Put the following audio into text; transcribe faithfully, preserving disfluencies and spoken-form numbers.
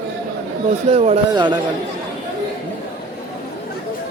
बसलोय वडाच्या झाडाखाली.